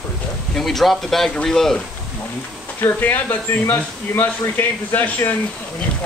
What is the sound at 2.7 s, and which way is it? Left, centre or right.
Speech, left.